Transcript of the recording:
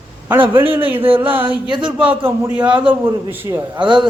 ஆனால் வெளியில் இதெல்லாம் எதிர்பார்க்க முடியாத ஒரு விஷயம். அதாவது.